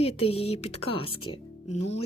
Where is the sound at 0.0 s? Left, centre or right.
Left.